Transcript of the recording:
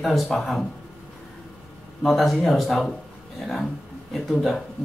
Kita harus paham notasinya, harus tahu, ya kan? Itu udah.